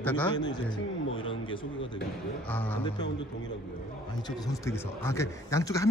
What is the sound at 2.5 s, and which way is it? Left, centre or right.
Speech, centre.